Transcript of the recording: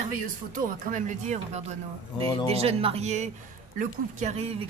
Merveilleuse photo, on va quand même le dire, Robert Doisneau. Des jeunes mariés, le couple qui arrive.